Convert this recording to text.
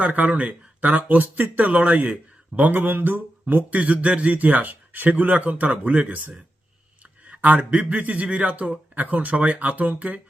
কারণে তারা অস্তিত্বের লড়াইয়ে বঙ্গবন্ধু, মুক্তিযুদ্ধের যে ইতিহাস সেগুলো এখন তারা ভুলে গেছে। আর বিবৃতিজীবীরা তো এখন সবাই আতঙ্কে।